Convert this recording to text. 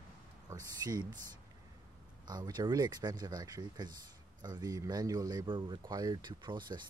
or seeds, which are really expensive actually because of the manual labor required to process